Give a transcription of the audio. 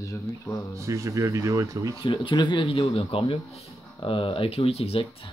Déjà vu toi? Si, j'ai vu la vidéo avec Loïc. Tu l'as vu la vidéo, mais encore mieux. Avec Loïc, exact.